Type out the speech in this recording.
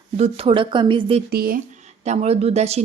दूध थोडं कमीच देते आहे, त्यामुळं दुधाची.